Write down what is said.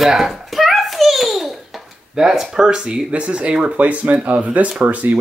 That. Percy! That's Percy. This is a replacement of this Percy.